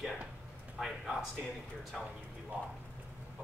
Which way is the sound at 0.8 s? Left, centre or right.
Centre.